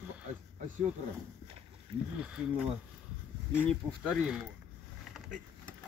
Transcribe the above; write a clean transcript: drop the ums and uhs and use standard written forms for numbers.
Осетра, единственного и неповторимого.